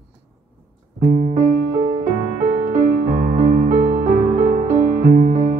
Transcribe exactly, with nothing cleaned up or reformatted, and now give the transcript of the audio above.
(no speech)